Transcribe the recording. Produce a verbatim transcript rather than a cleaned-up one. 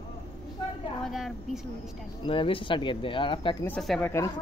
दो हज़ार बीस में स्टार्ट। दो हज़ार बीस से स्टार्ट किए थे। और आपका कितने सब्सक्राइबर करंट?